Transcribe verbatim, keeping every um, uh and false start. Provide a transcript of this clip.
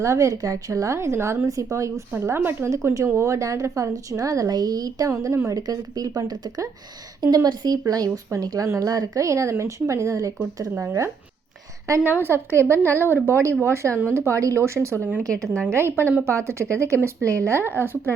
நல்லாவே இருக்குது ஆக்சுவலாக. இது நார்மல் சீப்பாக யூஸ் பண்ணலாம். பட் வந்து கொஞ்சம் ஓவர் டேண்ட்ரஃபாக இருந்துச்சுன்னா அதை லைட்டாக வந்து நம்ம எடுக்கிறதுக்கு, பீல் பண்ணுறதுக்கு இந்த மாதிரி சீப்லாம் யூஸ் பண்ணிக்கலாம். நல்லாயிருக்கு. ஏன்னா அதை மென்ஷன் பண்ணி தான் அதில் கொடுத்துருந்தாங்க. அண்ட் நம்ம சப்ஸ்கிரைபர் நல்ல ஒரு body wash and வந்து பாடி லோஷன் சொல்லுங்கன்னு கேட்டிருந்தாங்க. இப்போ நம்ம பார்த்துட்டு இருக்கிறது கெமிஸ்ட் பிளேயில் சூப்பரான.